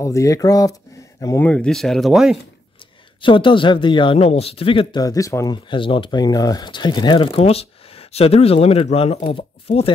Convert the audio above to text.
Of the aircraft, and we'll move this out of the way. So it does have the normal certificate. This one has not been taken out, of course. So there is a limited run of 4,000.